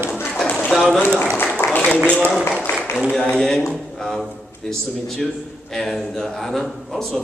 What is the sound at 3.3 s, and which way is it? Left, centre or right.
Speech, centre.